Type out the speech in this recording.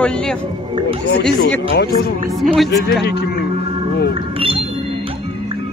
Лев. Вот, а вот он С мультика. Вялікі волк.